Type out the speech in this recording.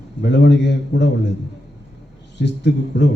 ಬೆಳವಣಿಗೆ ಕೂಡ ಒಳ್ಳೆಯದು, ಶಿಸ್ತಿಗೂ ಕೂಡ.